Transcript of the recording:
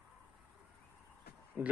Для